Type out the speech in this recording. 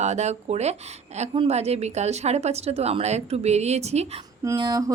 খাওয়া দাওয়া করে এখন বাজে বিকাল 5:30, তো আমরা একটু বেরিয়েছি।